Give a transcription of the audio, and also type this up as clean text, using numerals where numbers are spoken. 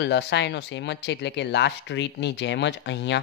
લસા એનો સેમ જ છે, એટલે કે લાસ્ટ રીતની જેમ જ અહીંયા.